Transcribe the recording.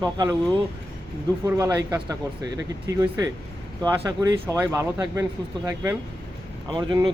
সকালে ও দুপুরবেলা এই কাজটা করছে, এটা কি ঠিক হয়েছে? তো আশা করি সবাই ভালো থাকবেন, সুস্থ থাকবেন, আমার জন্য।